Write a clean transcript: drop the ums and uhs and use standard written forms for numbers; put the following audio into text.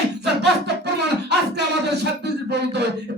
তার বাস্তব প্রমাণ আজকে আমাদের সাথে পর্যন্ত।